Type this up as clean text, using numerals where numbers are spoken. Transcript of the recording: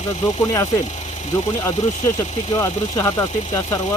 जो कोणी असेल, जो कोणी अदृश्य शक्ती किंवा अदृश्य हात असेल, त्या सर्व.